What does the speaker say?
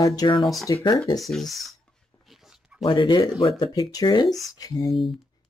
Journal sticker. This is what it is, what the picture is. And